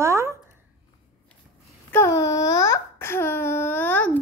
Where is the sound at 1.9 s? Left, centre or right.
Left.